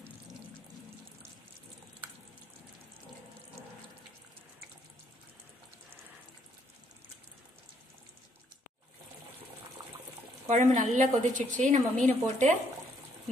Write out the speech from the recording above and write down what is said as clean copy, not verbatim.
குழம்பு நல்லா கொதிச்சிடுச்சு. நம்ம மீனை போட்டு.